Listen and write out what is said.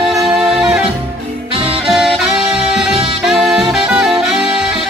(no speech)